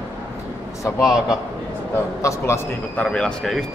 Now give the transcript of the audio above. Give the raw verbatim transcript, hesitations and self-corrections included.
Tässä on vaaka, sitten on taskulaskiin, kun tarvii laskea.